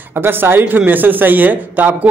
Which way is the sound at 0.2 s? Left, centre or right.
Right.